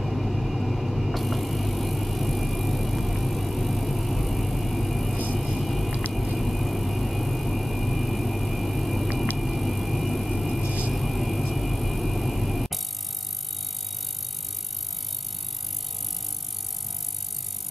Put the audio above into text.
(no speech)